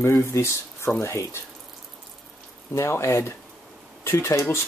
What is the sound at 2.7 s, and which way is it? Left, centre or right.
Speech, left.